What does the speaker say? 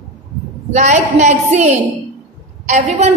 Like magazine. Everyone.